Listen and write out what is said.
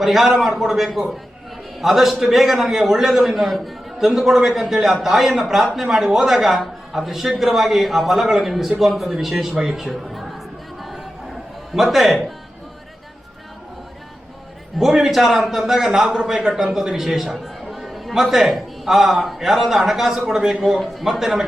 ಪರಿಹಾರ ಮಾಡಿಕೊಡ್ಬೇಕು, ಆದಷ್ಟು ಬೇಗ ನನಗೆ ಒಳ್ಳೆಯದು ನಿನ್ನ ತಂದು ಕೊಡಬೇಕಂತೇಳಿ ಆ ತಾಯಿಯನ್ನು ಪ್ರಾರ್ಥನೆ ಮಾಡಿ ಹೋದಾಗ ಅದು ಶೀಘ್ರವಾಗಿ ಆ ಫಲಗಳು ನಿಮಗೆ ಸಿಗುವಂಥದ್ದು ವಿಶೇಷವಾಗಿ ಕ್ಷೇತ್ರ. ಮತ್ತೆ ಭೂಮಿ ವಿಚಾರ ಅಂತಂದಾಗ 4 ರೂಪಾಯಿ ಕಟ್ಟುವಂಥದ್ದು ವಿಶೇಷ. ಮತ್ತೆ ಆ ಯಾರಾದ್ರೂ ಹಣಕಾಸು ಕೊಡಬೇಕು, ಮತ್ತೆ ನಮ್ಮ.